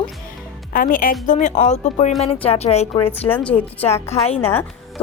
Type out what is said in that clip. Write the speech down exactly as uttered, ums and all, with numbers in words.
আমি একদমই অল্প পরিমাণে চা ট্রাই করেছিলাম, যেহেতু চা খাই না। তো।